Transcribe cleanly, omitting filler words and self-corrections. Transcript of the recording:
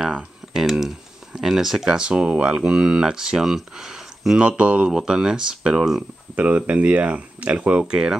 En ese caso alguna acción, no todos los botones, pero dependía el juego que era.